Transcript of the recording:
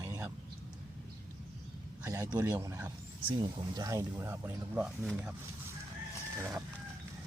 นะครับ ขยายตัวเร็วนะครับ ซึ่งผมจะให้ดูนะครับบริเวณรอบๆนี่นะครับ นะครับ